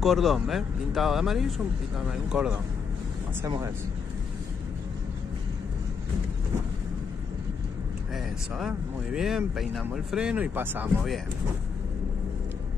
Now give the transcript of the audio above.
Cordón, ¿eh? Pintado de amarillo, pintado de amarillo, un cordón. Hacemos eso. Eso, ¿eh? Muy bien, peinamos el freno y pasamos bien.